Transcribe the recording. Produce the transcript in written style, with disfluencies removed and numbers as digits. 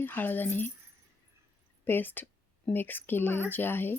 हळद आणि paste mix केलेली जी आहे.